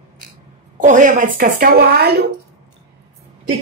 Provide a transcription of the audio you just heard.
Correia vai descascar o alho. Tem